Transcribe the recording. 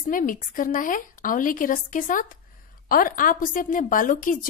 इसमें मिक्स करना है आंवले के रस के साथ और आप उसे अपने बालों की।